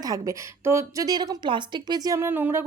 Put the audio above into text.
থাকবে। তো যদি এরকম প্লাস্টিক পেঁচিয়ে আমরা নোংরা।